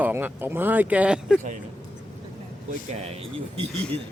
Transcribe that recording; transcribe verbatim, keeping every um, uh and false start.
องอ่ะออกมาให้แก ใช่ไหม กล้วยแก่ยี่